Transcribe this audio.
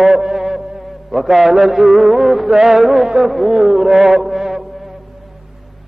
وكان الإنسان كفورا.